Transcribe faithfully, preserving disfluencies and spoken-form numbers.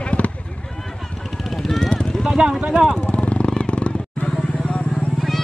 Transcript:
Minta jang, minta jang.